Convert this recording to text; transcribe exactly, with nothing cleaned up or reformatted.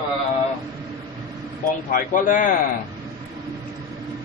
啊，放排骨咧。